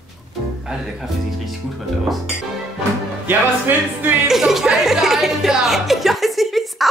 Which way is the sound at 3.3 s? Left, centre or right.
Right.